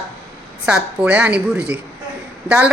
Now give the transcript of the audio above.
7 पोळ्या आणि भुर्जी. दाल.